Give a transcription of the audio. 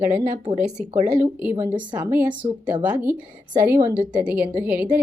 ಪೂರೈಸಿಕೊಳ್ಳಲು ಈ ಒಂದು ಸಮಯ ಸೂಕ್ತವಾಗಿ ಸರಿಹೊಂದುತ್ತದೆ ಎಂದು ಹೇಳಿದರೆ.